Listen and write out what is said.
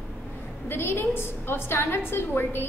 The readings of standard cell voltage